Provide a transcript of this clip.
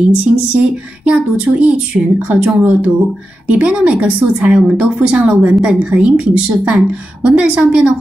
音清晰，要读出意群和重弱读。里边的每个素材我们都附上了文本和音频示范，文本上边的。